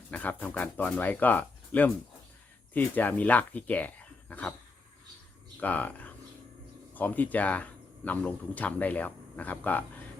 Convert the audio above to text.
นะครับทำการตอนไว้ก็เริ่ม ที่จะมีรากที่แก่นะครับ ก็ พร้อมที่จะนำลงถุงชำได้แล้วนะครับ ก็